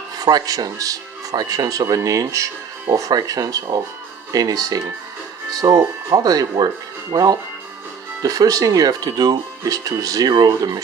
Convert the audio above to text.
fractions, fractions of an inch or fractions of anything. So how does it work? Well, the first thing you have to do is to zero the machine.